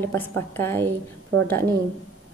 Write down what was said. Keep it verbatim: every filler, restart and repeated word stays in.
Lepas pakai produk ni.